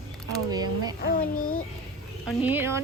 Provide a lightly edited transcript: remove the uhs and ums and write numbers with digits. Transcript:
เอาหรือยังไม่เอา เอานี้ เอานี้เนาะ